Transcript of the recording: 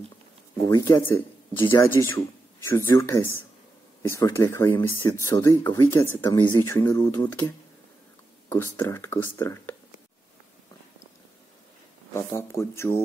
گوٚوُے کیٛاہ ژےٚ؟ جِجاجی چھُو، یہِ چھُ زیُٹھ اَسہِ۔ یِتھ پٲٹھۍ لیکھوا ییٚمِس سیوٚدُے، گوٚوُے کیٛاہ ژےٚ؟ تمیٖزٕے چھُے نہٕ روٗدمُت کینٛہہ۔ کُس ترٛٹھ، کُس ترٛٹھ۔ پاپا، آپ کو جو۔